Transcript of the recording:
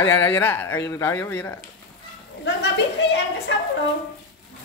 Vậy đó, ừ, rồi giống vậy đó. Người ta biết cái ăn cái sống luôn.